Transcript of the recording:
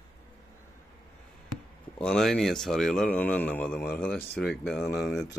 Bu anayı niye sarıyorlar onu anlamadım arkadaş. Sürekli ananın etrafında.